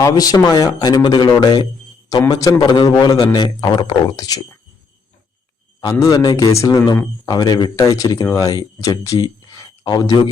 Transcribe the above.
ആവശ്യമായ അനുമതികളോടെ തൊമ്മച്ചൻ പറഞ്ഞതുപോലെ തന്നെ അവർ പ്രവർത്തിച്ചു. അന്ന് തന്നെ കേസിൽ നിന്നും അവരെ വിട്ടയച്ചിരിക്കുന്നതായി ജഡ്ജി ഔദ്യോഗിക.